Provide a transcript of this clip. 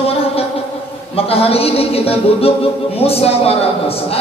Musyawarahkan. Maka hari ini kita duduk musyawarah.